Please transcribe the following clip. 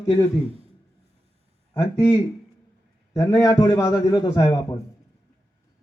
केली होती आणि ती त्यांनाही आठवडे बाजार दिला होता साहेब आपण.